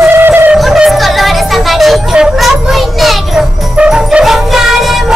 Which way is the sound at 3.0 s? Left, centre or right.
Centre.